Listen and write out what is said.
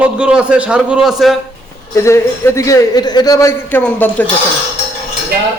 গরু আছে, ষাঁড় গরু আছে। এই যে এদিকে এটা ভাই কেমন দাম চাইতেছেন?